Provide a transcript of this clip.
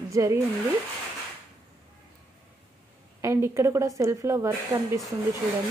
జరీ ఉంది. అండ్ ఇక్కడ కూడా సెల్ఫ్లో వర్క్ కనిపిస్తుంది చూడండి.